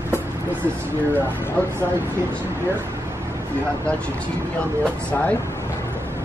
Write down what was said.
This is your outside kitchen here. You have got your TV on the outside.